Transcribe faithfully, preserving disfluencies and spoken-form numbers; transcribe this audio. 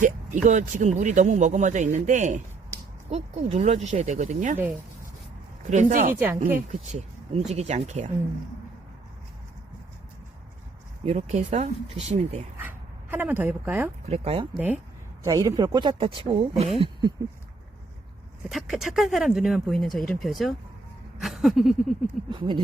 이제 이거 지금 물이 너무 머금어져 있는데 꾹꾹 눌러주셔야 되거든요. 네. 그래서 움직이지 않게? 응, 그치. 움직이지 않게요. 음. 이렇게 해서 두시면 돼요. 하나만 더 해볼까요? 그럴까요? 네. 자, 이름표를 꽂았다 치고. 네. 착, 착한 사람 눈에만 보이는 저 이름표죠? 왜.